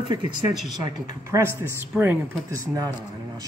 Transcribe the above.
Perfect extension so I can compress this spring and put this nut on, and I'll